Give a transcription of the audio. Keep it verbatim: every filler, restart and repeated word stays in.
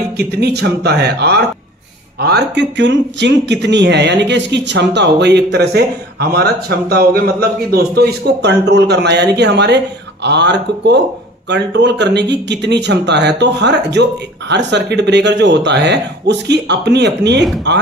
कितनी क्षमता है, आर्क आर्क क्विंचिंग कितनी है, यानी कि इसकी क्षमता हो गई एक तरह से हमारा क्षमता हो गई, मतलब कि दोस्तों इसको कंट्रोल करना, यानी कि हमारे आर्क को कंट्रोल करने की कितनी क्षमता है। तो हर जो हर सर्किट ब्रेकर जो होता है उसकी अपनी अपनी एक।